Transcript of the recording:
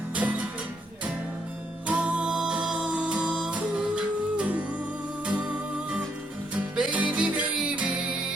Baby, baby.